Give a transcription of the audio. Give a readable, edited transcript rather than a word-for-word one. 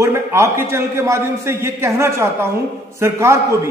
और मैं आपके चैनल के माध्यम से ये कहना चाहता हूं सरकार को भी।